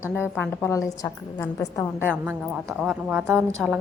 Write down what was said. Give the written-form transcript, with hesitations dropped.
పంట పొలాలు చక్కగా కనిపిస్తూ ఉంటాయి అందంగా. వాతావరణం చాలా.